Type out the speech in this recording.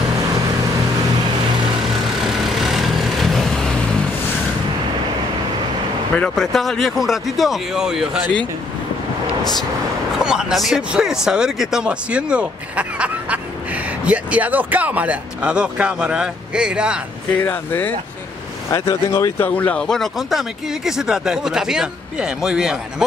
¿Me lo prestás al viejo un ratito? Sí, obvio, dale. ¿Sí? Sí. ¿Cómo anda, viejo? ¿Se puede saber qué estamos haciendo? Y a dos cámaras. A dos cámaras, ¿eh? Qué grande. Qué grande, ¿eh? A este lo tengo visto de algún lado. Bueno, contame, ¿de qué se trata esto? ¿Cómo estás? ¿Bien? Bien, muy bien. Bueno,